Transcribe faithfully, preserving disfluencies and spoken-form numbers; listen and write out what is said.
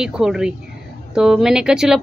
खोल रही। तो मैंने कहा चलो।